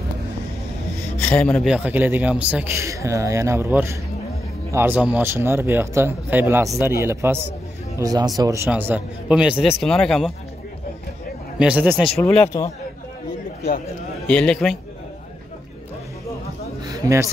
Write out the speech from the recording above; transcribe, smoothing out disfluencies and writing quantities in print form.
Hay, mana bu yoqqa keladigan bo'lsak, yana bir bor arzon mashinalar bu yoqda. Hay, bilasizlar, yili past, o'zlaringiz so'rashasizlar. Bu Mercedes kimdan ekan bu? Mercedes necha pul bo'lyapti bu? 50 ming.